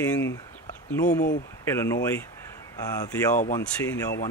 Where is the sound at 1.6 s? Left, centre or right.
Centre.